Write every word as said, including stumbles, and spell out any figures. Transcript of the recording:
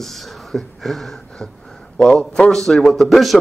Well, firstly, what the bishop